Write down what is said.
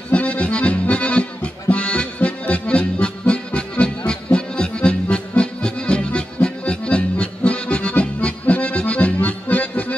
(no speech)